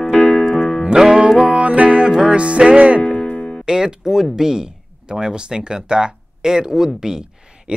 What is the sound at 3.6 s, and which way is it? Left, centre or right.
Speech, right.